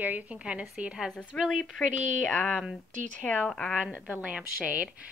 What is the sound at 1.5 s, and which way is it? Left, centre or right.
Speech, centre.